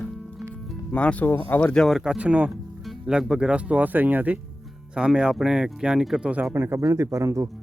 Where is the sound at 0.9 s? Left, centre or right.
Left.